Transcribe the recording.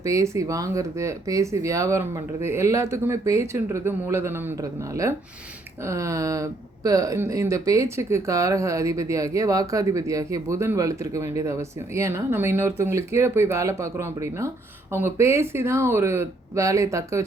பேசி வாங்குறது, பேசி வியாபாரம் பண்ணுறது, எல்லாத்துக்குமே பேச்சுன்றது மூலதனம்ன்றதுனால இப்போ இந்த பேச்சுக்கு காரக அதிபதியாகிய வாக்காதிபதியாகிய புதன் வலுத்திருக்க வேண்டியது அவசியம். ஏன்னா நம்ம இன்னொருத்தவங்களுக்கு கீழே போய் வேலை பார்க்குறோம் அப்படின்னா அவங்க பேசி தான் ஒரு வேலையை தக்க வச்சு.